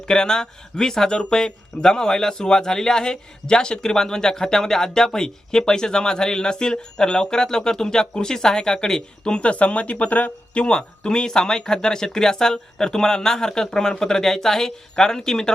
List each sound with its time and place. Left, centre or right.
0.1 s a man's voice: centre; by 10.6 s left
10.6 s a man's voice: left